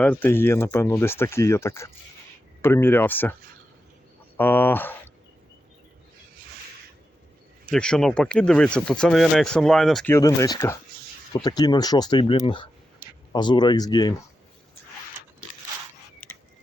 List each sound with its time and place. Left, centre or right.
0.0 s speech: centre
4.4 s speech: centre
7.6 s speech: centre
16.2 s a sound: centre